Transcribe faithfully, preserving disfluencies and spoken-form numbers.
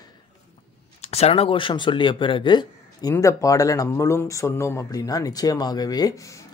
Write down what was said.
சரணகோஷம் சொல்லிய பிறகு இந்த பாடலை நம்மளும் சொன்னோம் அப்படின்னா நிச்சயமாகவே.